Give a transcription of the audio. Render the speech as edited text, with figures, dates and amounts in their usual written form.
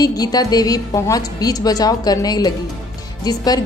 गीता देवी पहुंच बीच बचाव करने लगी, जिस पर।